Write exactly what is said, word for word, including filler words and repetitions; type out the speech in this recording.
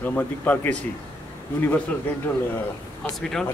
र म Digpal KC, universal dental hospital.